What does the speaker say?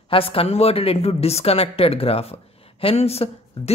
has converted into disconnected graph. Hence,